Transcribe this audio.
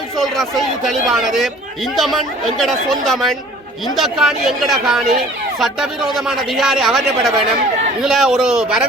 சொல்ற செய்தி தெளிவானது. இந்த மண் எங்கட சொந்த மண், இந்த காணி எங்கட காணி, சட்டவிரோதமான விகாரை அகற்றப்பட வேணும். இதுல ஒரு